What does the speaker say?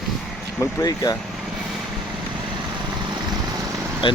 Mag-pray ka.